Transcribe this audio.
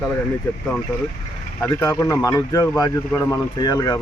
అన్నీ చెప్తూ ఉంటారు. అది కాకుండా మన ఉద్యోగ బాధ్యత కూడా మనం చేయాలి. కాబట్టి.